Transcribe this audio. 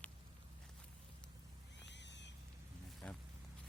นะครับ